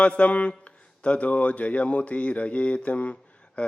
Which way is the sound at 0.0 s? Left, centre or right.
Left.